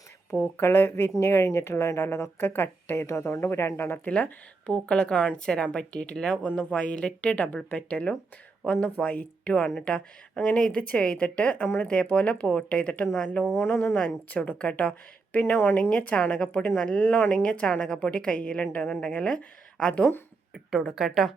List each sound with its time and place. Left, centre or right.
0.5 s a woman's voice: left
3.4 s speech: left
4.0 s a woman's voice: left
6.5 s a woman's voice: left; by 13.4 s centre
14.3 s a woman's voice: left
15.5 s a woman's voice: left; by 19.9 s centre
20.5 s a woman's voice: centre